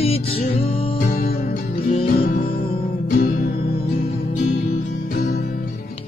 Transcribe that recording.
चूर।